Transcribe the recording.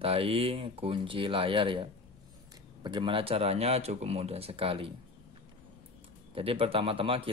Kunci layar ya. Bagaimana caranya? Cukup mudah sekali. Jadi pertama-tama